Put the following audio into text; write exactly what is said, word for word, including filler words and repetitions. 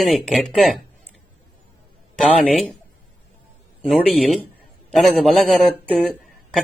கேட்க தானே நொடியில் தனது வலகரத்து.